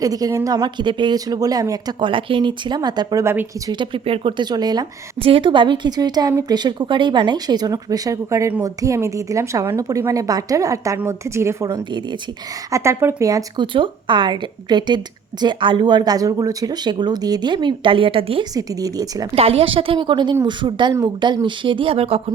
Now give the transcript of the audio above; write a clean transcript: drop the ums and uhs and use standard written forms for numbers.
এদিকে কিন্তু আমার খিদে পেয়ে গেছিলো বলে আমি একটা কলা খেয়ে নিচ্ছিলাম, আর তারপরে বাবির খিচুড়িটা প্রিপেয়ার করতে চলে এলাম। যেহেতু বাবির খিচুড়িটা আমি প্রেশার কুকারেই বানাই, সেই জন্য প্রেশার কুকারের মধ্যেই আমি দিয়ে দিলাম সামান্য পরিমাণে বাটার, আর তার মধ্যে জিরে ফোড়ন দিয়ে দিয়েছি। আর তারপর পেঁয়াজ কুচো আর গ্রেটেড যে আলু আর গাজরগুলো ছিল সেগুলোও দিয়ে দিয়ে আমি ডালিয়াটা দিয়ে সিটি দিয়ে দিয়েছিলাম। ডালিয়ার সাথে আমি কোনোদিন মুসুর ডাল, মুগ ডাল মিশিয়ে দিই, আবার কখনো।